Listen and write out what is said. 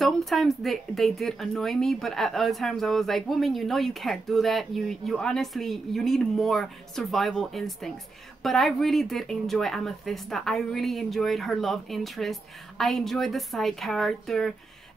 Sometimes they did annoy me, but at other times I was like, woman, you know you can't do that. You honestly, you need more survival instincts. But I really did enjoy Amethysta. I really enjoyed her love interest. I enjoyed the side character.